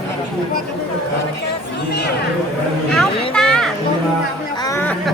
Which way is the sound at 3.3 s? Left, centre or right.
Centre.